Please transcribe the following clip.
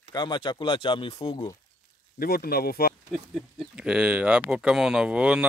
Kama chakula cha mifugo. Ndivyo tunavyofanya. Hapo kama unavyoona.